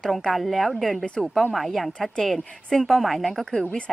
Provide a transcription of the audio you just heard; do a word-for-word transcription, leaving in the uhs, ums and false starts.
ตรงกันแล้วเดินไปสู่เป้าหมายอย่างชัดเจน ซึ่งเป้าหมายนั้นก็คือวิสัย